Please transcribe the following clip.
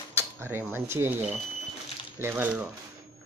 అరే మంచి అయ్యే లెవెల్లో.